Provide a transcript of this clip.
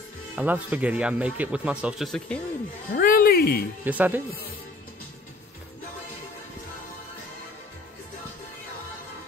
I love spaghetti. I make it with my social security. Really? Yes, I do.